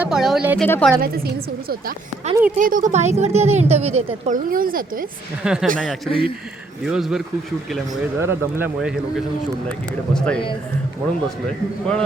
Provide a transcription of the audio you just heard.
पळवलंय ते काय पळवायचा सीन सुरूच होता आणि इथे दोघं बाईकवरती आता इंटरव्ह्यू देतात, पळून घेऊन जातोयस? नाही, ॲक्च्युली दिवसभर खूप शूट केल्यामुळे, जरा दमल्यामुळे हे लोकेशन शोधलं आहे की इकडे बसता येईल म्हणून बसलोय पण.